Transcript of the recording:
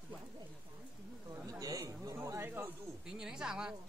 Tính nhìn ánh sáng mà.